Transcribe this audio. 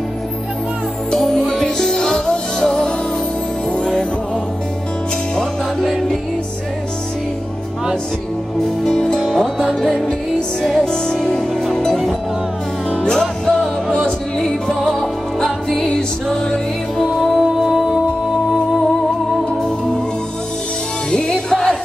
Μου λείπεις τόσο που εγώ όταν δεν είσαι εσύ μαζί μου, όταν δεν είσαι εσύ εδώ, νιώθω πως λείπω απ' τη ζωή μου. Υπάρχει.